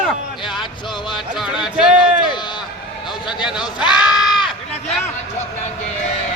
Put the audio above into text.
એ 800, 800, 800, 900, 900 થયા, 900. કેટલા થયા? 500.